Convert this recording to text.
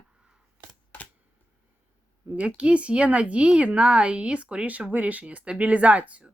Якісь є надії на її скоріше вирішення, стабілізацію.